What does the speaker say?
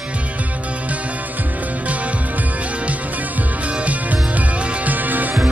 (no speech)